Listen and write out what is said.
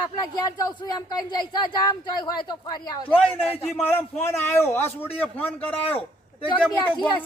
આપણા ઘેર જઉં છું એમ કહીને જઈશ, જામ જોઈ હોય તો ફરી આવો. ચોય નહીં જી, મારા ફોન આવ્યો, આ સોડીએ ફોન કરાયો તે કે હું તો બેઠી.